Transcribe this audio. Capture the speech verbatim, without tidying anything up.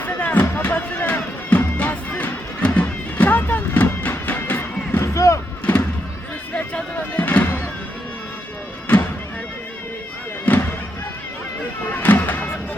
Kafasına, kafasına bastır. Çantan. Yusuf. Üstüne çantadan nereye? Herkese değişik yerler.